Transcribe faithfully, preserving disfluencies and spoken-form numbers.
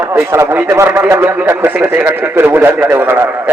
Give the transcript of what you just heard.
এই শালা বুঝতে পারবে না, লুঙ্গিটা খসে গেছে, এটা ঠিক করে বোঝা দিতে হবে। দাঁড়া।